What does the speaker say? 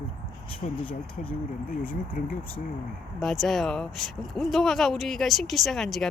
천도 잘 터지고 그랬는데 요즘은 그런 게 없어요. 맞아요. 운동화가 우리가 신기 시작한 지가.